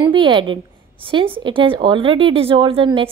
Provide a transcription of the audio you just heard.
Can be added since it has already dissolved the